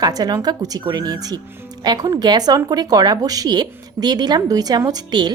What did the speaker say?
কাঁচা লঙ্কা কুচি করে নিয়েছি। এখন গ্যাস অন করে কড়া বসিয়ে দিয়ে দিলাম 2 চামচ তেল।